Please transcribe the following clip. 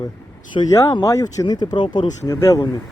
Що я маю вчинити правопорушення? Де вони?